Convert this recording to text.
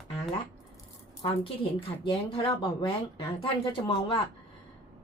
ละ ความคิดเห็นขัดแย้งทะเลาะเบาะแว้งท่านก็จะมองว่า